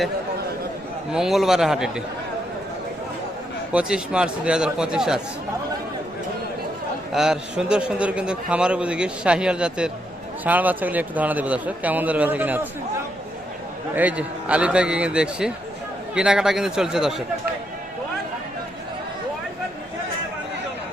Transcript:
মঙ্গলবারের হাট এটি, 25 মার্চ 2025 আজ। আর সুন্দর সুন্দর কিন্তু খামার উপযোগী শাহিওয়াল জাতের ষাঁড় বাচ্চাগুলি একটু ধারণা দেবো দর্শক, কেমন দরে বেচা কিনা আছে। এই যে আলিফ ভাইকে কিন্তু দেখছি, কেনাকাটা কিন্তু চলছে দর্শক।